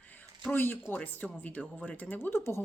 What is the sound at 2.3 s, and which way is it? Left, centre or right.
Speech, left.